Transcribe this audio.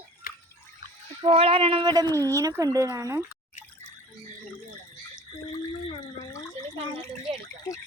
അപ്പോൾ അറിയണം ഇവിടെ മീനൊക്കെ ഉണ്ട് എന്നാണ്.